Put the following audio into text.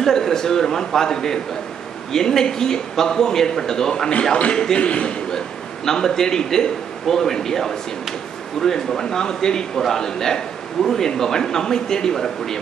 உள்ள இருக்கிற சிவபெருமான் பார்த்துக்கிட்டே இருப்பார். என்னைக்கு பக்குவம் ஏற்பட்டதோ அன்னைக்கு அவரே தேடிட்டு வந்துடுவார். நம்ம தேடிட்டு போக வேண்டிய அவசியம் இல்லை. குரு என்பவன் நாம தேடிட்டு போற ஆள் இல்லை. குரு என்பவன் நம்மை தேடி வரக்கூடிய.